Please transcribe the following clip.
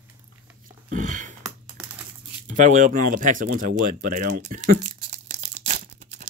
If I would open all the packs at once, I would, but I don't.